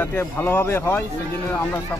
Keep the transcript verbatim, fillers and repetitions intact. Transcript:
যাতে ভালোভাবে হয় সেই জন্য আমরা সব।